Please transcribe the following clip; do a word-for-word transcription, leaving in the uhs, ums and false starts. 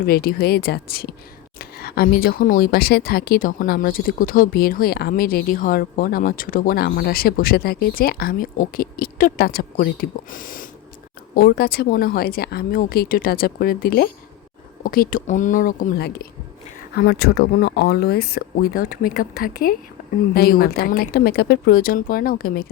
Ready হয়ে যাচ্ছি। আমি যখন ওই বাসায় থাকি তখন আমরা যদি কোথাও বের হই, আমি রেডি হওয়ার পর আমার ছোটো বোন আমার আশায় বসে থাকে যে আমি ওকে একটু টাচ আপ করে দিব। ওর কাছে মনে হয় যে আমি ওকে একটু টাচ আপ করে দিলে ওকে একটু অন্যরকম লাগে। আমার ছোটো বোন always without makeup থাকে, তাই ওর তেমন একটা মেকআপের প্রয়োজন পড়ে না, ওকে মেকআপ।